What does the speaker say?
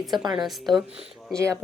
पानं असतं जे आपण.